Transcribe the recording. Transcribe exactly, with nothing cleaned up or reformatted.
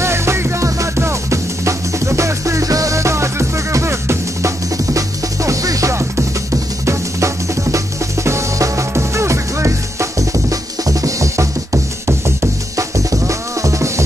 Hey, we got that now. The best D J of the night is looking good. Official. Music, please.